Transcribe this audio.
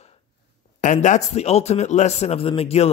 And that's the ultimate lesson of the Megillah.